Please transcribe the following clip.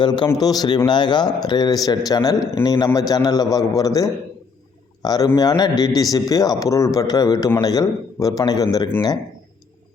Welcome to Sri Vinayaka real estate channel. இன்றைக்கி நம்ம சேனலில் பார்க்க போகிறது அருமையான டிடிசிபி அப்ரூவல் பெற்ற வீட்டு மனைகள் விற்பனைக்கு வந்திருக்குங்க.